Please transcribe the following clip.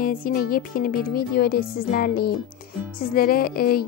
Yine yepyeni bir video ile sizlerleyim. Sizlere